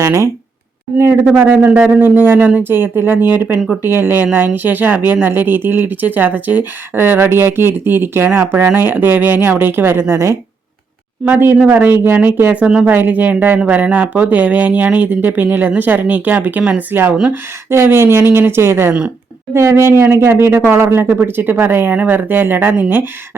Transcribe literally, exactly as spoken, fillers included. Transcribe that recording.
എന്നെ എടുത്ത് പറയുന്നുണ്ടായിരുന്നു, നിന്നെ ഞാനൊന്നും ചെയ്യത്തില്ല, നീ ഒരു പെൺകുട്ടിയല്ലേ എന്ന്. അതിനുശേഷം അബിയെ നല്ല രീതിയിൽ ഇടിച്ച് ചതച്ച് റെഡിയാക്കി ഇരുത്തിയിരിക്കുകയാണ്. അപ്പോഴാണ് ദേവയാനി അവിടേക്ക് വരുന്നത്. മതി എന്ന് പറയുകയാണ്, കേസൊന്നും ഫയൽ ചെയ്യണ്ട എന്ന് പറയണം. അപ്പോൾ ദേവയാനിയാണ് ഇതിന്റെ പിന്നിലെന്ന് ശരണ്യയ്ക്ക് അബിക്ക് മനസ്സിലാവുന്നു, ദേവയാനിയാണ് ഇങ്ങനെ ചെയ്തതെന്ന്. ദേവയാനിയാണെങ്കിൽ അബിയുടെ കോളറിലൊക്കെ പിടിച്ചിട്ട് പറയുകയാണ്, വെറുതെ അല്ലടാ നിന്നെ.